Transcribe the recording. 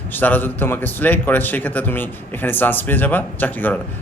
তারা যদি তোমাকে সিলেক্ট করে, সেক্ষেত্রে তুমি এখানে চান্স পেয়ে যাবা চাকরি করার।